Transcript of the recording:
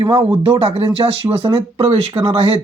किंवा उद्धव ठाकरेंच्या शिवसेनेत प्रवेश करणार आहेत.